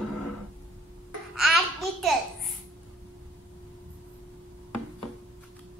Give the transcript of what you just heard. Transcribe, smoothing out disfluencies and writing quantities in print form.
Add details.